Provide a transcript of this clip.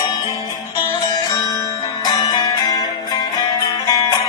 (no speech)